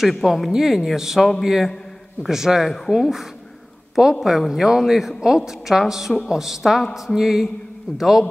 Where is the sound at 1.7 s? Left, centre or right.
Centre.